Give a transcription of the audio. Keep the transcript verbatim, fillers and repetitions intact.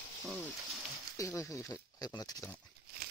うん。はいはいはいはい。早くなってきたな。